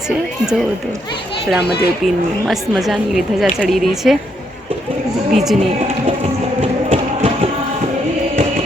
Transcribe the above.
છે. જો તો રામદેવ પીરની મસ્ત મજાની એવી ધજા ચડી રહી છે બીજની.